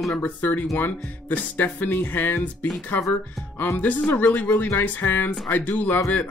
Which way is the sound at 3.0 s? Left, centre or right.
Left.